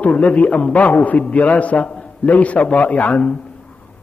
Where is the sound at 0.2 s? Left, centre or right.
Left.